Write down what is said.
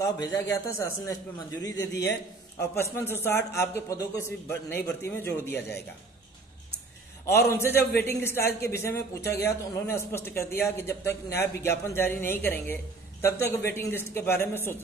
भेजा गया था, शासन ने इस पर मंजूरी दे दी है और 5560 आपके पदों को इस नई भर्ती में जोड़ दिया जाएगा। और उनसे जब वेटिंग लिस्ट आज के विषय में पूछा गया तो उन्होंने स्पष्ट कर दिया कि जब तक नया विज्ञापन जारी नहीं करेंगे तब तक वेटिंग लिस्ट के बारे में सोच।